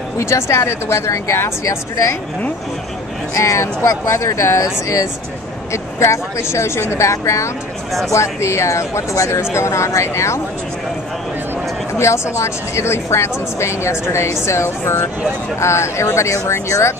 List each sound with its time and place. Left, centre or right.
0.2 s a woman's voice: left
3.3 s speech: left
5.7 s a woman's voice: left
11.9 s a woman's voice: left